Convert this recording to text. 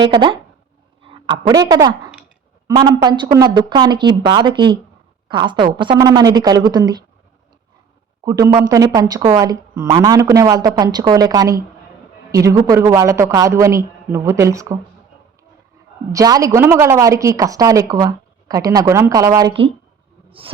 కదా. అప్పుడే కదా మనం పంచుకున్న దుఃఖానికి, బాధకి కాస్త ఉపశమనం అనేది కలుగుతుంది. కుటుంబంతోనే పంచుకోవాలి, మన అనుకునే వాళ్ళతో పంచుకోలే కానీ ఇరుగు పొరుగు వాళ్ళతో కాదు అని నువ్వు తెలుసుకో. జాలి గుణము గల వారికి కష్టాలు ఎక్కువ, కఠిన గుణం కలవారికి.